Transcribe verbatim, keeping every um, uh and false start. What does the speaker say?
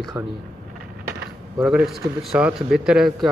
खानी है। और अगर इसके साथ बेहतर है कि।